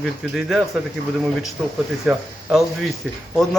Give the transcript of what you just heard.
Підійде, все-таки будемо відштовхуватися L200. Одна.